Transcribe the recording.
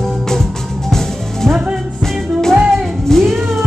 Nothing's in the way you.